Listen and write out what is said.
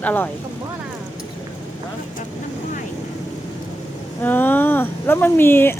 อร่อย เออแล้วมันมี